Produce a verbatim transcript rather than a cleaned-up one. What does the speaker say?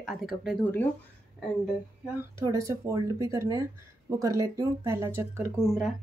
आधे कपड़े धो रही हूँ एंड या थोड़े से फोल्ड भी करने हैं, वो कर लेती हूँ। पहला चक्कर घूम रहा है।